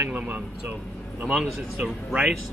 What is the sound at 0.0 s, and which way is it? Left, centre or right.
Speech, right.